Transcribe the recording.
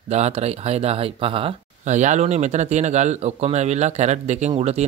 14යි 6000යි 5. යාළුවනේ මෙතන තියෙන ගල් ඔක්කොම ඇවිල්ලා කැරට් දෙකෙන් උඩ තියෙන.